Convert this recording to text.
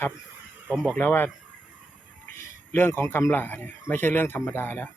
ครับ ผมบอกแล้วว่า เรื่องของคำหล่าเนี่ยไม่ใช่เรื่องธรรมดาแล้ว